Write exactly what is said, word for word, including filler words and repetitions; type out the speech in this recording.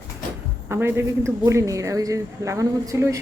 আমরা এদেরকে কিন্তু বলিনি, এরা ওই যে লাগানো হচ্ছিলো।